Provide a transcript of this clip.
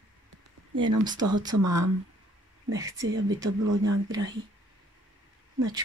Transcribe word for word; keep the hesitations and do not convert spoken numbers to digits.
Jenom z toho, co mám. Nechci, aby to bylo nějak drahý. Načko.